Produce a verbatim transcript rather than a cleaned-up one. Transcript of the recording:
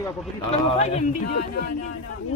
No, fai in video. No, no, no, no.